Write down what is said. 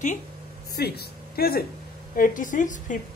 86, ঠিক আছে, 86 50।